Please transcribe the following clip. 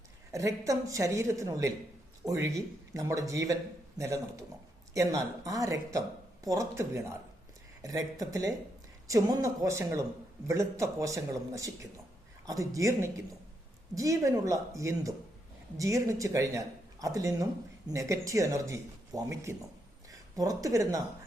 രക്തം ശരീരത്തിനുള്ളിൽ ഒഴുകി നമ്മുടെ ജീവൻ നിലനിർത്തുന്നു. എന്നാൽ ആ രക്തം പുറത്ത് വീണാൽ രക്തത്തിലെ ചുമന്ന കോശങ്ങളും വെളുത്ത കോശങ്ങളും നശിക്കുന്നു. അത് ജീർണിക്കുന്നു. ജീവനുള്ള എന്തും ജീർണിച്ചു കഴിഞ്ഞാൽ അതിൽ നിന്നും നെഗറ്റീവ് എനർജി വമിക്കുന്നു. പുറത്തു വരുന്ന